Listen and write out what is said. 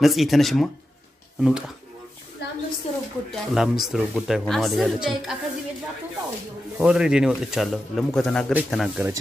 ነጽ ተነሽማ እንውጣ። ለ5 ሩብ ጉዳይ። ለ5 ሩብ ጉዳይ ሆኗል እያለች ነው። 10 ደቂቃ ከዚህ ቤት ባትወጣ ወየውልህ። Already እኔ ወጥቻለሁ። ለሙ ከተናገረች ተናገረች።